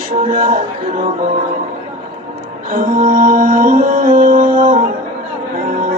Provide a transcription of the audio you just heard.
আক্রমণ।